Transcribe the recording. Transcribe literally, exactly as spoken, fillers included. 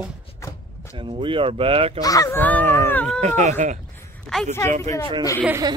And we are back on the farm. I the Jumping Trinity.